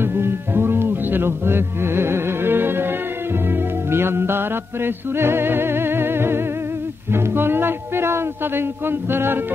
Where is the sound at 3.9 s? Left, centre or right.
Right.